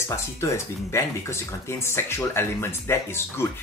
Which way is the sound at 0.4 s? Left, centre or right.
Left.